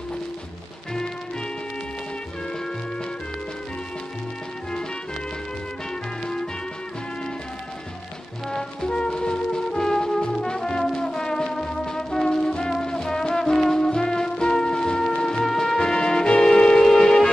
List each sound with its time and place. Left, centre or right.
8.5 s music: centre
15.4 s music: centre